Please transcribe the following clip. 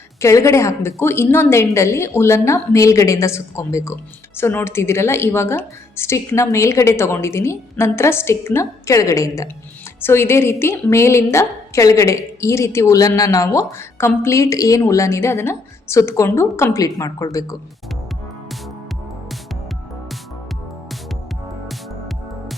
ಕೆಳಗಡೆ ಹಾಕಬೇಕು, ಇನ್ನೊಂದು ಎಂಡಲ್ಲಿ ಉಲನ್ನ ಮೇಲ್ಗಡೆಯಿಂದ ಸುತ್ಕೊಬೇಕು. ಸೊ ನೋಡ್ತಿದ್ದೀರಲ್ಲ, ಇವಾಗ ಸ್ಟಿಕ್ನ ಮೇಲ್ಗಡೆ ತೊಗೊಂಡಿದ್ದೀನಿ, ನಂತರ ಸ್ಟಿಕ್ನ ಕೆಳಗಡೆಯಿಂದ. ಸೊ ಇದೇ ರೀತಿ ಮೇಲಿಂದ ಕೆಳಗಡೆ ಈ ರೀತಿ ಉಲನ್ನ ನಾವು ಕಂಪ್ಲೀಟ್ ಏನು ಉಲನ್ ಇದೆ ಅದನ್ನು ಸುತ್ತಕೊಂಡು ಕಂಪ್ಲೀಟ್ ಮಾಡ್ಕೊಳ್ಬೇಕು.